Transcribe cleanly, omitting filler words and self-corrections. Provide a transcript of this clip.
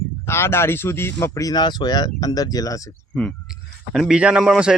આ ડાળી સુધી મગફળીના સોયા અંદર જેલા છે. અને બીજા નંબરમાં.